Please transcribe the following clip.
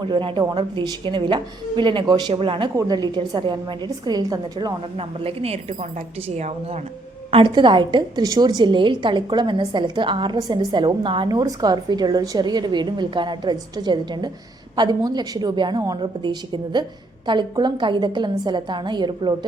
മുഴുവനായിട്ട് ഓണർ പ്രതീക്ഷിക്കുന്ന വില നെഗോഷ്യബിൾ ആണ്. കൂടുതൽ ഡീറ്റെയിൽസ് അറിയാൻ വേണ്ടിയിട്ട് സ്ക്രീനിൽ തന്നിട്ടുള്ള ഓണർ നമ്പറിലേക്ക് നേരിട്ട് കോൺടാക്റ്റ് ചെയ്യാവുന്നതാണ്. അടുത്തതായിട്ട് തൃശ്ശൂർ ജില്ലയിൽ തളിക്കുളം എന്ന സ്ഥലത്ത് 6.5 സെൻറ്റ് സ്ഥലവും 400 സ്ക്വയർ ഫീറ്റ് ഉള്ള ഒരു ചെറിയൊരു വീടും വിൽക്കാനായിട്ട് രജിസ്റ്റർ ചെയ്തിട്ടുണ്ട്. 13 ലക്ഷം രൂപയാണ് ഓണർ പ്രതീക്ഷിക്കുന്നത്. തളിക്കുളം കൈതക്കൽ എന്ന സ്ഥലത്താണ് ഈ ഒരു പ്ലോട്ട്.